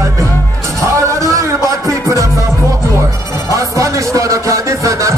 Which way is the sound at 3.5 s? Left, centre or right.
Right.